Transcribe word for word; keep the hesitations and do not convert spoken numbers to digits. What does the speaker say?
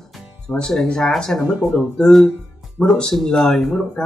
Chúng ta sẽ đánh giá xem là mức độ đầu tư, mức độ sinh lời, mức độ cam.